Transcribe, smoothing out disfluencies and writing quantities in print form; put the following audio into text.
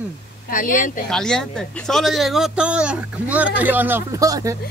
Caliente. Caliente. Solo llegó todas muertas iban las flores.